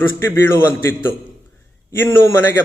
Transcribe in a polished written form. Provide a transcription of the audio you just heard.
ದೃಷ್ಟಿ ಬೀಳುವಂತಿತ್ತು. ಇನ್ನು ಮನೆಗೆ.